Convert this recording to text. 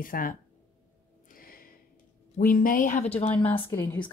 That. We may have a divine masculine who's